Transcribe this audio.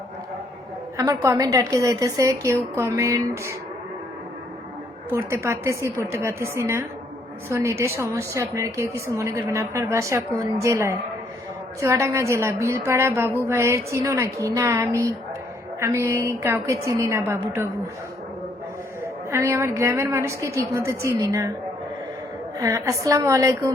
আমার কমেন্ট আটকে যাইতেছে, কেউ কমেন্ট পড়তে পারতেছি না। সো নেটের সমস্যা, আপনারা কেউ কিছু মনে করবেন। আপনার বাসা কোন জেলায়? চুয়াডাঙ্গা জেলা, বিলপাড়া। বাবু ভাইয়ের চিনো নাকি? না, আমি আমি কাউকে চিনি না বাবু টাবু। আমি আমার গ্রামের মানুষকে ঠিক মতো চিনি না। আসসালামু আলাইকুম।